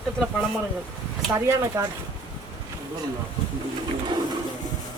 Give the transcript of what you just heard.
பக்கத்தில் பனைமரங்கள், சரியான காற்று.